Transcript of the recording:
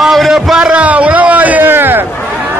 Mauro Parra, wala.